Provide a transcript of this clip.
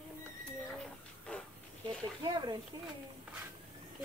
Que te quiebren, sí.